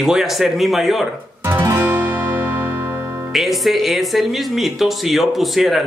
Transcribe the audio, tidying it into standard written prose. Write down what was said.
Y voy a hacer mi mayor. Ese es el mismito si yo pusiera